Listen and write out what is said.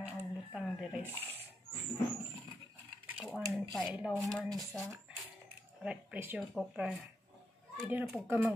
Og butang diri kuan pailaw man sa pressure cooker. Pwede ra pud ka.